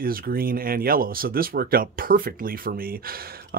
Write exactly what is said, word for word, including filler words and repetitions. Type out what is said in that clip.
is green and yellow. So this worked out perfectly for me.